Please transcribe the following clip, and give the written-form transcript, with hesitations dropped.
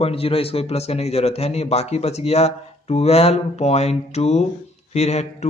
0 इसको भी प्लस करने की जरूरत है नहीं, बाकी बच गया 12.2, फिर है।